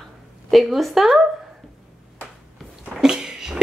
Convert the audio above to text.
¿Te gusta?